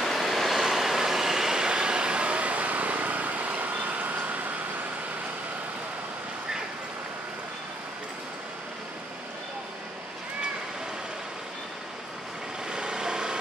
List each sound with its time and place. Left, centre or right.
0.0 s vehicle: centre; by 4.5 s right
12.6 s vehicle: centre